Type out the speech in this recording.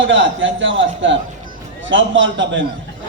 बघा, त्यांच्या वाजता सब माल डबे में.